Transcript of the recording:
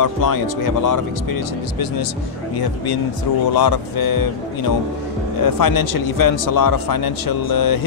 Our clients. We have a lot of experience in this business. We have been through a lot of financial events, a lot of financial.